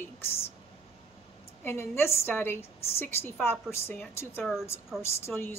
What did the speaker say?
Weeks. And in this study, 65%, two-thirds, are still using.